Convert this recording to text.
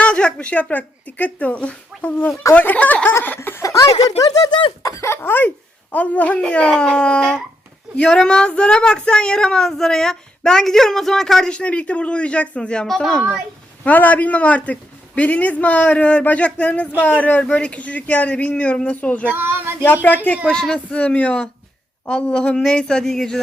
Alacakmış Yaprak. Dikkatli ol. Allah. Oy. Ay dur dur dur dur. Ay Allah'ım ya. Yaramazlara bak sen yaramazlara ya. Ben gidiyorum o zaman, kardeşinle birlikte burada uyuyacaksınız Yağmur, tamam mı? Vallahi bilmem artık. Beliniz mi ağrır, bacaklarınız mı ağrır? Böyle küçücük yerde bilmiyorum nasıl olacak. Tamam, hadi iyi Yaprak tek geceler. başına sığmıyor. Allah'ım neyse, hadi iyi geceler.